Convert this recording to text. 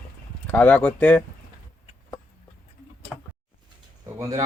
খাওয়া দাওয়া করতে। তো বন্ধুরা।